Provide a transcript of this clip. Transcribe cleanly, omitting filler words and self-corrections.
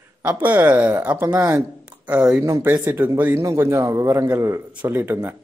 அப்போ தான் இன்னும் பேசிகிட்டு இருக்கும்போது இன்னும் கொஞ்சம் விவரங்கள் சொல்லிட்டு இருந்தேன்.